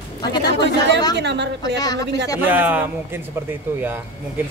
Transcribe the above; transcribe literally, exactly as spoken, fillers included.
Kita itu juga yang bikin Amar kelihatan lebih nggak tenang. Iya, mungkin seperti itu ya. Mungkin.